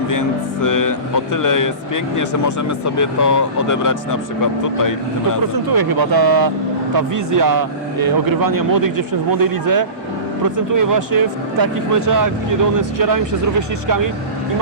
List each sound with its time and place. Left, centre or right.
0.1 s speech: left
5.6 s speech: right